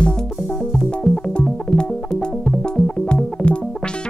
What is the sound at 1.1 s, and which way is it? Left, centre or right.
Music, left.